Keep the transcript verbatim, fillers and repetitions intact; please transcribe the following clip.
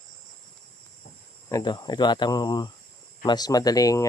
Ito, ito atang mas madaling.